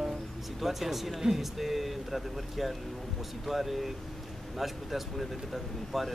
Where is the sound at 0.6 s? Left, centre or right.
Centre.